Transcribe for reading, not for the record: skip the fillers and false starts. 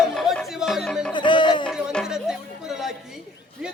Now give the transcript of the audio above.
நமச்சிவாயம் என்று சொல்லக்கூடிய மந்திரத்தை உட்பொருளாக்கி.